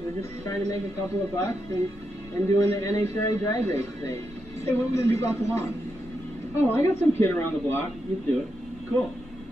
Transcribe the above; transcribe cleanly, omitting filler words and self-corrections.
We're just trying to make a couple of bucks and doing the NHRA drag race thing. Hey, what are we going to do about the lawn? Oh, I got some kid around the block. You do it. Cool.